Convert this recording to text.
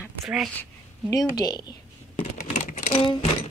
Fresh new day.